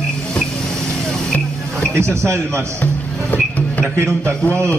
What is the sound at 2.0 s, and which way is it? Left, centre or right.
Speech, right.